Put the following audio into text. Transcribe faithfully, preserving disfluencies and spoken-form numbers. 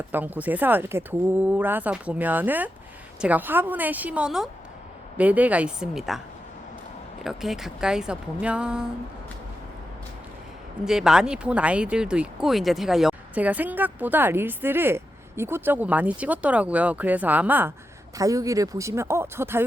어떤 곳에서 이렇게 돌아서 보면은 제가 화분에 심어놓은 매대가 있습니다. 이렇게 가까이서 보면 이제 많이 본 아이들도 있고, 이제 제가 여- 제가 생각보다 릴스를 이곳저곳 많이 찍었더라고요. 그래서 아마 다육이를 보시면 어, 저 다육